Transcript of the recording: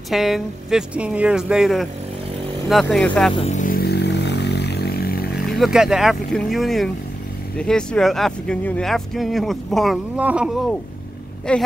10, 15 years later, nothing has happened. You look at the African Union, the history of African Union. African Union was born long ago. They